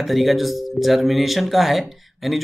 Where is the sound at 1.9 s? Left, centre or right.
Centre.